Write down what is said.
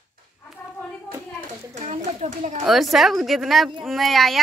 और सब जितना मैं आया।